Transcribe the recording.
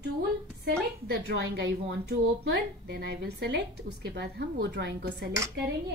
Tool, select the drawing I want to open, then I will select. उसके बाद हम वो ड्राइंग को सेलेक्ट करेंगे।